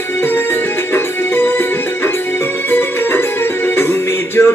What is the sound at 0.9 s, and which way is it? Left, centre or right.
Music, left.